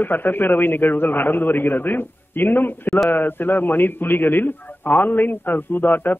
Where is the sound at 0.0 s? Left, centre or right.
Left.